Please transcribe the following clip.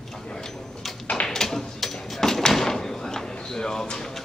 对哦。